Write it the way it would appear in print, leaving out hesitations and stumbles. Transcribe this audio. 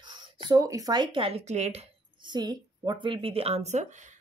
So if I calculate, see what will be the answer.